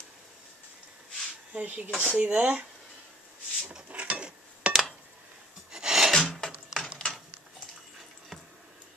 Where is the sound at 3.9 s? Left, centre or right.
Right.